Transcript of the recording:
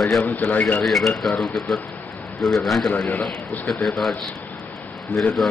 फैजाबाद में चलाई जा रही अवैध कार्यों के प्रति जो भी अभियान चलाया जा रहा, उसके तहत आज मेरे द्वारा।